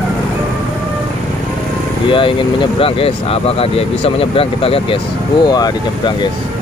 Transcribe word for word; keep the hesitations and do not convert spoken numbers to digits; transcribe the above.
Dia ingin menyeberang guys. Apakah dia bisa menyeberang? Kita lihat guys. Wah, dia nyebrang guys.